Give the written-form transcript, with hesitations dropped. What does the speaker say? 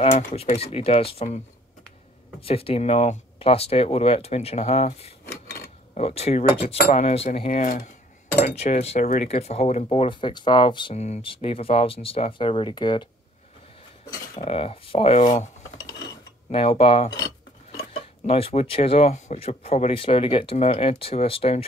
Which basically does from 15mm plastic all the way up to 1.5 inches. I've got two rigid spanners in here, wrenches, they're really good for holding ballofix valves and lever valves and stuff, they're really good. File, nail bar, nice wood chisel, which will probably slowly get demoted to a stone